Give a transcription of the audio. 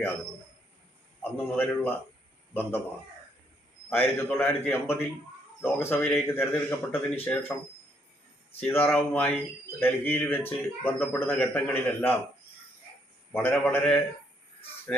ആകുന്നത്. അന്നു മുതലുള്ള ബന്ധമാണ്. 1980-ൽ ലോകസഭയിലേക്ക് തിരഞ്ഞെടുക്കപ്പെട്ടതിന് ശേഷം സീതാറാമുമായി ഡൽഹിയിൽ വെച്ച് ബന്ധപ്പെടുന്ന ഘട്ടങ്ങളിലെല്ലാം വളരെ വളരെ.